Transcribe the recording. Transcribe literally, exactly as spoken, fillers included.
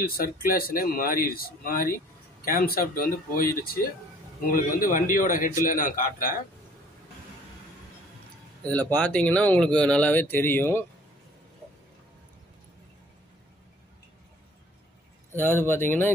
சர்க்குலேஷனே மாறிடுச்சு. மாறி game shaft வந்து போயிடுச்சு. உங்களுக்கு வந்து வண்டியோட ஹெட்டில் நான் காட்டுறேன். இதில் பார்த்தீங்கன்னா உங்களுக்கு நல்லாவே தெரியும். அதாவது பார்த்தீங்கன்னா.